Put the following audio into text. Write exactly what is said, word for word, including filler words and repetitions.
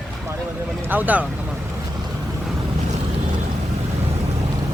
આવતા રહો.